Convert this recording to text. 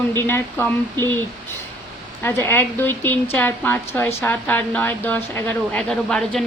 Dinner complete. আচ্ছা, 1 2 3 4 5 6 7 8 9 10 11 11 12 জন।